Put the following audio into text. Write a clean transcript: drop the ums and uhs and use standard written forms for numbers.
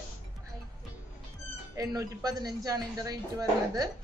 815 ആണ് ഇതിന്റെ റേറ്റ് വരുന്നത്.